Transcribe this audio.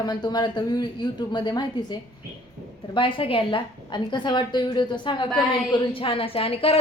तुम्हाला तर यूट्यूबमध्ये माहितीच आहे. तर बाय सगळ्यांना. आणि कसा वाटतो व्हिडिओ तो सांगा कमेंट करून छान असा आणि करा.